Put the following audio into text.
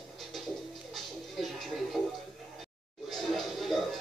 Here's your drink. What's the matter? You got a